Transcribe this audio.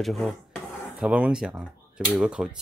之后，它嗡嗡响，这不有个口。